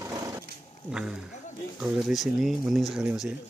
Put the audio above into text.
Nah, kalau dari sini mending sekali Mas ya.